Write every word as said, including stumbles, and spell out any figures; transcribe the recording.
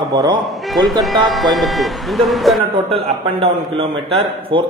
போகிறோம். கொல்கத்தா கோயம்புத்தூர் இந்த ரூட்கான total up and down kilometre four.